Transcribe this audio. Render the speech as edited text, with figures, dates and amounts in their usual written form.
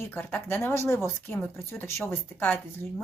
Лікар, так, де неважливо, з ким ви працюєте, якщо ви стикаєтесь з людьми.